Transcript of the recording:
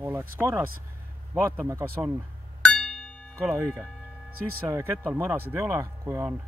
Oleks korras. Vaatame, kas on kõla õige. Siis kettal mõrasid ei ole, kui on.